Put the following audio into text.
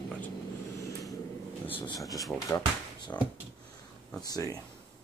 But this is, I just woke up, so let's see.